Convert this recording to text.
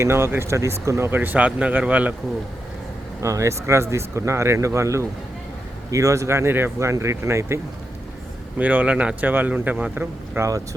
Innova Crysta తీసుకున్న, ఒకటి షాద్ నగర్ వాళ్ళకు ఎస్ క్రాస్ తీసుకున్న. ఆ రెండు బండ్లు ఈరోజు కానీ రేపు కానీ రిటర్న్ అవుతాయి. మీరు ఎవరైనా వచ్చే వాళ్ళు ఉంటే మాత్రం రావచ్చు.